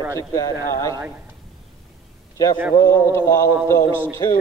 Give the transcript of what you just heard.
Keep that high. Jeff rolled all of those tubes.